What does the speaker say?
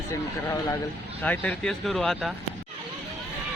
Same करावं लागेल. काहीतरी तेच करू आता.